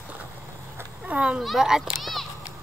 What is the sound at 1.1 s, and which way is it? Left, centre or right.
Speech, right.